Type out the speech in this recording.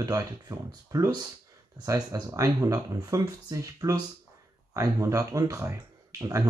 Bedeutet für uns plus, das heißt also 150 plus 103. Und